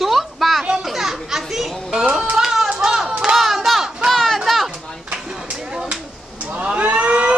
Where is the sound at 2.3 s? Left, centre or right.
Centre.